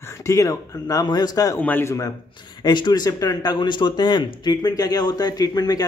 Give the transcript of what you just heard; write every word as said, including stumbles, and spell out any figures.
ठीक है ना, नाम है उसका omalizumab. H two receptor antagonist होते हैं। ट्रीटमेंट क्या क्या होता है, ट्रीटमेंट में क्या?